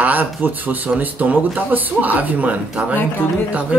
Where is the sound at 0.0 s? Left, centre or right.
Right.